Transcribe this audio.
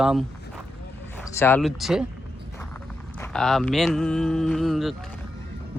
કામ ચાલુ જ છે. આ મેન.